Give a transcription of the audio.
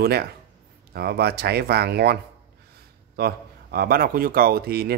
Luôn đấy ạ. Đó, và cháy vàng ngon. Rồi, bác nào có nhu cầu thì liên.